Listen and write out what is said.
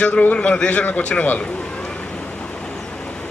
దేశద్రోహులు మన దేశానికి వచ్చిన వాళ్ళు.